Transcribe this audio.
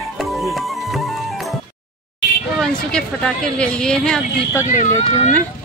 तो वंशु के पटाखे ले लिए हैं, अब दीपक ले लेती हूँ मैं।